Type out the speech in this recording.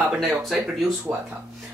Carbon dioxide produce हुआ था।